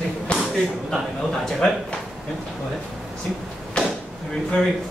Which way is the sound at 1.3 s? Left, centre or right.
Centre.